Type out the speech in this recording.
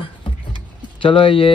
चलो ये।